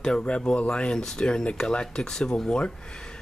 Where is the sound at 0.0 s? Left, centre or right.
Centre.